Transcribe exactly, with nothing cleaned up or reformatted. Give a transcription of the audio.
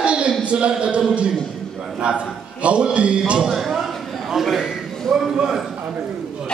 Le lentswe la Ntate Modimo, You are nothing. Ha o letho.